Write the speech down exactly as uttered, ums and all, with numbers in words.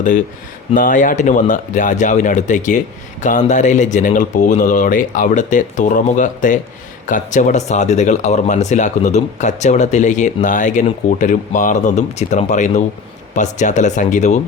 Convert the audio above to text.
നായാട്ടിനു വന്ന രാജാവിനടുത്തേക്ക് കാന്താരയിലെ ജനങ്ങൾ പോകുന്നതോടെ അവിടുത്തെ തുറമുഖത്തെ കച്ചവട സാധ്യതകൾ അവർ മനസ്സിലാക്കുന്നതും കച്ചവടത്തിലേക്ക് നായകനും കൂട്ടരും മാറുന്നതും ചിത്രം പറയുന്നു. പശ്ചാത്തല സംഗീതവും.